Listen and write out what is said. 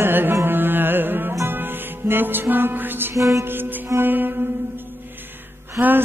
Ne çok çektim.